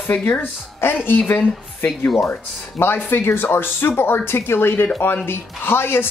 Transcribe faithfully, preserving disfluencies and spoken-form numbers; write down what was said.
Figures, and even Figuarts. My figures are super articulated on the highest